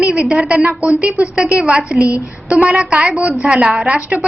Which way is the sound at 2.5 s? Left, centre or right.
Right.